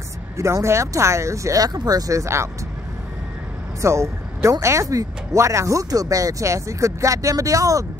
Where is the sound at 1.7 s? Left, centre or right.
Right.